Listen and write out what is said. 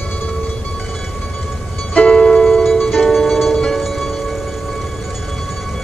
(no speech)